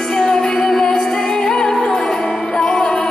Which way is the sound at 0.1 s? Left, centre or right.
Left.